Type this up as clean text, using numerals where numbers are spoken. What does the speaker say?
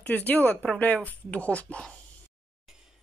Все сделала, отправляю в духовку.